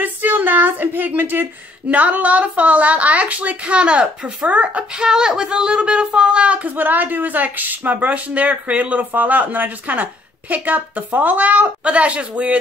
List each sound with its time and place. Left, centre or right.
0.0 s speech: right
4.5 s speech: right
4.9 s speech: centre
6.7 s speech: right